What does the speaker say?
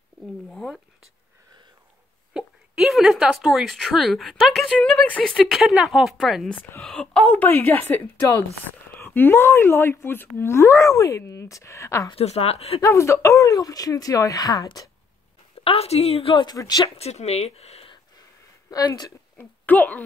What? Even if that story's true, that gives you no excuse to kidnap our friends. Oh, but yes, it does. My life was ruined after that. That was the only opportunity I had. After you guys rejected me and got